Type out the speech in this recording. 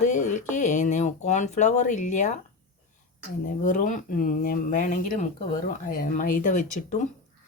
ഇതിലേക്ക് കോൺഫ്ലവർ ഇല്ല, പിന്നെ വെറും വേണമെങ്കിൽ നമുക്ക് വെറും മൈദ വെച്ചിട്ടും.